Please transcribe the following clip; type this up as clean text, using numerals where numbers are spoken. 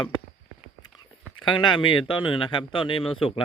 ข้างหน้ามีอีกต้นหนึ่งนะครับ ต้นนี้มันสุกแล้ว